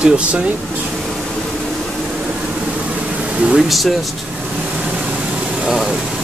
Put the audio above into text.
Steel sink, the recessed.